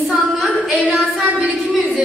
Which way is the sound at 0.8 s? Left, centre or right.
Right.